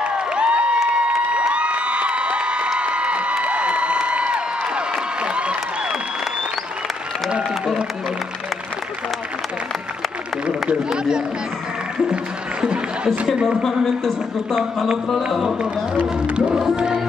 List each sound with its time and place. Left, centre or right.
0.0 s a sound: right
1.5 s cheering: right
2.8 s crowd: right
13.5 s speech: centre
16.7 s music: right